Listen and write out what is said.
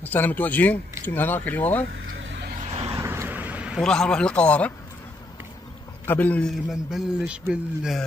هسه إحنا متوجهين كنا هناك اللي ورا، وراح نروح للقوارب. قبل ما نبلش.